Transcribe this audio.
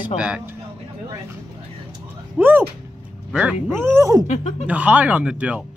Respect. Woo! Very woo! High on the dill.